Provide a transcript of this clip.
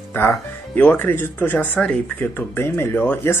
Tá? Eu acredito que eu já sarei, porque eu tô bem melhor. E essa